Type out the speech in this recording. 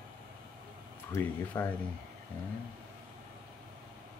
Hủy cái file đi. Đó.